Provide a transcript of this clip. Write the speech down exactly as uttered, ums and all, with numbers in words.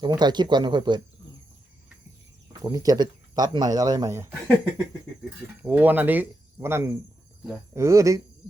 ดี๋ยวผมถ่ายคลิปก่อนแล้วค่อยเปิด ผมมีเกียรไปตัดใหม่อะไรใหม่อะ โอ้วันนั้นนี่วันนั้น เหรอ เออที่